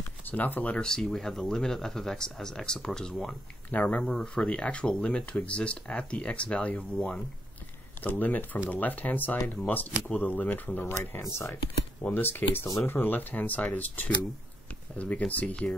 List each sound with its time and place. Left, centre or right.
0.3 s speech: left
0.7 s speech: centre
3.7 s speech: left
4.0 s speech: centre
8.0 s speech: left
11.1 s speech: left
12.1 s speech: left